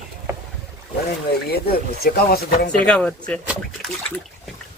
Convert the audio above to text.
মানে ইয়েতে চেকা মাছের ধরুন। চেক আপ হচ্ছে।